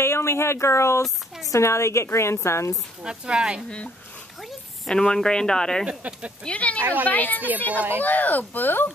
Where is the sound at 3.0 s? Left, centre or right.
Centre.